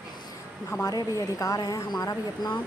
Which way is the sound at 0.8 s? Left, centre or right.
Left.